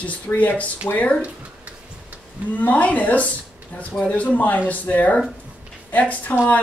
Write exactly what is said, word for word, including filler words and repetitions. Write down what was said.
Is three x squared minus, that's why there's a minus there, x times